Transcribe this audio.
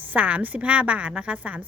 35 บาทนะคะ